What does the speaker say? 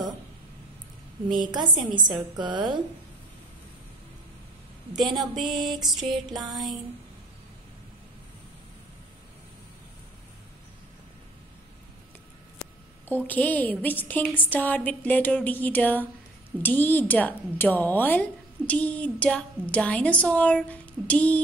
Make a semicircle, then a big straight line. Okay, which thing start with letter D? D, D, doll, D, D, dinosaur, D.